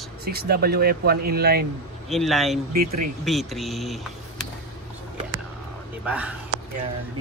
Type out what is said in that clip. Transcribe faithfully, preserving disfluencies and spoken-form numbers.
six W F one inline Inline B three. B three. Yan, oh, diba? Yan.